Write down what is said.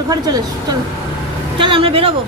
ঘরে চলে এসো, চলো চলো আমরা বেরোবো।